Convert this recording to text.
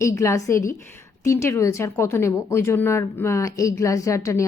এই গ্লাসেরই তিনটে রয়েছে, আর কত নেব, ওই জন্য আর এই গ্লাস জারটা নেওয়া।